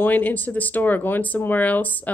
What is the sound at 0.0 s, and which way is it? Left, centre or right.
Speech, left.